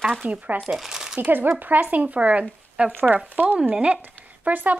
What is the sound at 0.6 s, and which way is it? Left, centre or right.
Speech, centre.